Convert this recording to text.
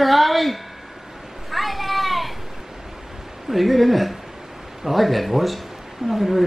Are we? Thailand! Pretty good, isn't it? I like that voice. I'm not very